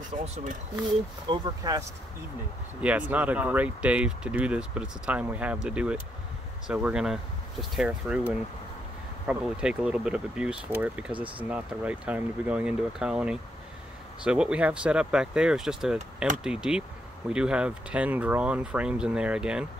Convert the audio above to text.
It's also a cool, overcast evening. So yeah, it's not a great day to do this, but it's the time we have to do it. So we're gonna just tear through and probably take a little bit of abuse for it because this is not the right time to be going into a colony. So what we have set up back there is just an empty deep. We do have 10 drawn frames in there again.